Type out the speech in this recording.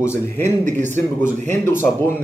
جوز الهند، جليسرين بجوز الهند، وصابون.